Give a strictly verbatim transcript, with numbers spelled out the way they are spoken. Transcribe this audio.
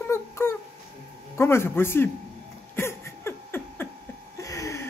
Comment, comment c'est possible?